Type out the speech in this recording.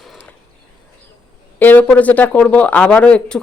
এর ওপরে যেটা করব, আবারও একটু।